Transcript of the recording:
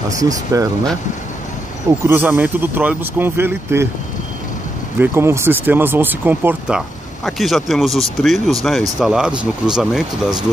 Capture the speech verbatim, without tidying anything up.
Assim espero, né? O cruzamento do trólebus com o V L T. Ver como os sistemas vão se comportar. Aqui já temos os trilhos, né, instalados no cruzamento das duas.